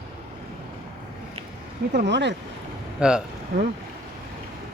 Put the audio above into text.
ಈ ಥರ ಮಾಡ್ಯಾರ. ಹಾಂ. ಹ್ಞೂ.